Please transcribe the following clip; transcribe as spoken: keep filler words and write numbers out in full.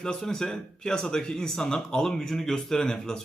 Enflasyon ise piyasadaki insanların alım gücünü gösteren enflasyon.